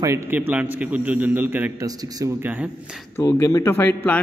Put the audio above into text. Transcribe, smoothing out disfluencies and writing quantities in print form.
के प्लांट्स के कुछ जो जनरल कैरेक्टरिस्टिक्स है वो क्या है, तो गैमेटोफाइट प्लांट।